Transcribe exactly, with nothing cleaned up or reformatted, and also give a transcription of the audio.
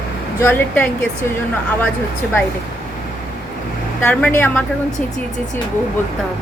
জলের ট্যাঙ্ক এসছে, ওই জন্য আওয়াজ হচ্ছে বাইরে। তার মানে আমাকে এখন চেঁচিয়ে চেঁচিয়ে বউ বলতে হবে।